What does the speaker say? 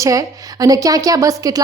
છે અને ક્યાં ક્યાં બસ કેટલા.